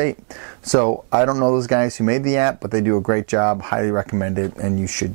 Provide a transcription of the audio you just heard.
So I don't know those guys who made the app, but they do a great job. Highly recommend it, and you should.